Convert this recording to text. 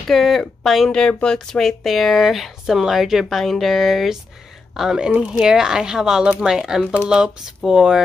Binder books right there, some larger binders. And here I have all of my envelopes for